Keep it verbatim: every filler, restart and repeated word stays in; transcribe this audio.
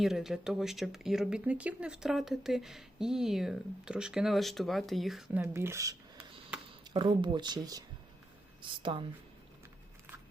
Для того, щоб і робітників не втратити, і трошки налаштувати їх на більш робочий стан.